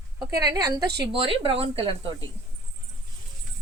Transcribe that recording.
ఓకేనండి, అంతా shibori brown colour తోటి.